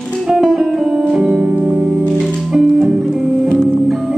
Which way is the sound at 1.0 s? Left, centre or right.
Centre.